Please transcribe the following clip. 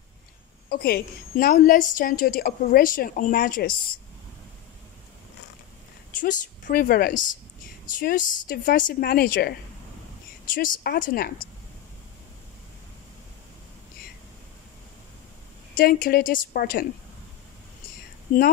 Okay, now let's turn to the operation on Magisk. Choose Preference, choose Device Manager, choose Alternate. Then click this button. Now